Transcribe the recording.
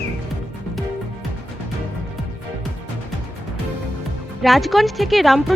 রাজগঞ্জ থেকে।